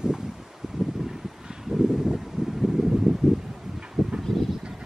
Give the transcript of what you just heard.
(no speech)